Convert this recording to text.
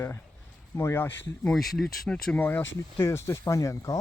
Mój śliczny czy moja śliczna, ty jesteś panienką.